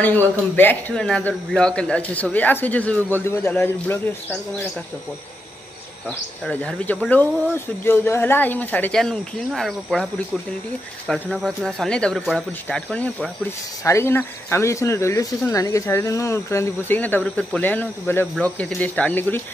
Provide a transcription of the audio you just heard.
Welcome back to another vlog. କେନ୍ତା ଅଛ ସବେ? ଆଶା କରୁଛେଁ ସବେ ଭଲ୍ ଥିବ। ଚାଲ ଆଜି ଭ୍ଲଗ୍ ଷ୍ଟାର୍ଟ କର୍ମା। ଏଟା କାହାର ଚପଲ? ହଁ, ଛାଡ଼, ଯାହାର ବି ଚପଲ ହଉ। ସୂର୍ଯ୍ୟ ଉଦୟ ହେଲା। ଆଜି ମୁଇଁ 4:30 ନୁ ଉଠଲିନ, ଆର୍ ପଢ଼ାପଢ଼ି କରୁଥିଲି ଟିକେ, ପ୍ରାର୍ଥନା ଫାର୍ଥନା ସାରିଲି, ତାପରେ ପଢ଼ାପଢ଼ି ଷ୍ଟାର୍ଟ କଲି। ପଢ଼ାପଢ଼ି ସାରିକିନା ଆମେ ଯାଇଥିଲୁ ରେଲୱେ ଷ୍ଟେସନ୍, ନାନୀକେ ଛାଡ଼ିଦେନୁ ଟ୍ରେନ୍ ବସେଇକିନା, ତାପରେ ଫେର୍ ପଲେଇ ଆନୁ। ବେଲେ ଭ୍ଲଗ୍ କେତେ ଷ୍ଟାର୍ଟ ନାଇଁ କରି।